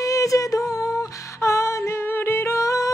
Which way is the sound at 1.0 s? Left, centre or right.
Left.